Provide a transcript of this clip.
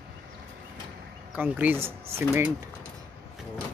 Concrete, cement.